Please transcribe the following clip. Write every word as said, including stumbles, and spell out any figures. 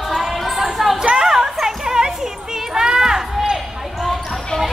張浩成企喺前邊啊！